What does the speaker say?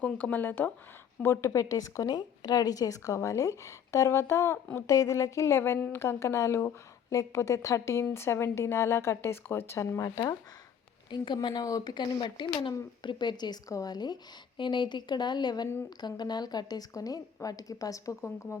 కుంకుమలతో బొట్టు పెట్టేసుకొని రెడీ చేసుకోవాలి. తర్వాత ముత్తైదులకి 11 కంకణాలు లేకపోతే 13, 17 అలా కట్టేసుకోవచ్చు అనమాట. ఇంకా మన ఓపికని బట్టి మనం ప్రిపేర్ చేసుకోవాలి. నేనైతే ఇక్కడ 11 కంకణాలు కట్టేసుకొని వాటికి పసుపు కుంకుమ.